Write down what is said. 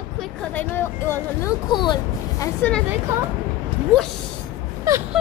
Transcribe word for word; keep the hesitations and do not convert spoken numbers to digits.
Quick, because I know it was a little cold. As soon as I come, whoosh!